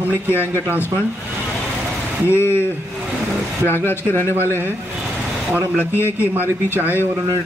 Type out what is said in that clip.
हमने किया इनका ट्रांसप्लांट। ये प्रयागराज के रहने वाले हैं और हम लकी हैं कि हमारे बीच आए और उन्होंने।